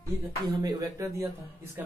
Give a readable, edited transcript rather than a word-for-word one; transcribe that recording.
ये हमें वेक्टर दिया था, इसका।